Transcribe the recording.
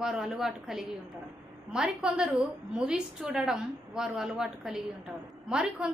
వారు అలవాటు కలిగి ఉంటారు. మరికొందరు మూవీస్ చూడడం వారు అలవాటు కలిగి ఉంటారు. మరికొందరు.